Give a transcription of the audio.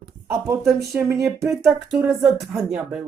A potem się mnie pyta, które zadania były.